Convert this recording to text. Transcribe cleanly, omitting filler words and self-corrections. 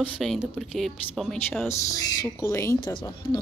Sofrendo, porque principalmente as suculentas, ó, não